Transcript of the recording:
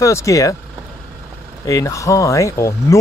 First gear in high or